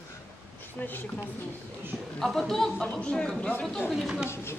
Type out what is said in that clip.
Значит, А потом, ну, как бы, а потом, конечно,